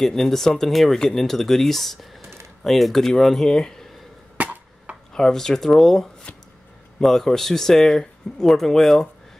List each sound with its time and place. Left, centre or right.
0.0 s speech: centre
4.4 s a sound: right
5.1 s speech: centre